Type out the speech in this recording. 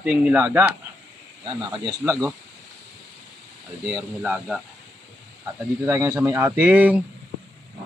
Ating nilaga. Yan mga ka-Jess Vlog, oh. Kaldero nilaga. At nandito tayo ngayon sa may ating